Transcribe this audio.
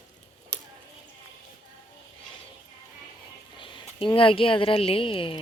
ಹಿಂಗಾಗಿ ಅದರಲ್ಲಿ.